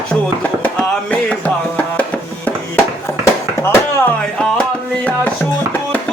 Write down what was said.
শুধু আমি ভাঙি। আয় আলিয়া শুধু।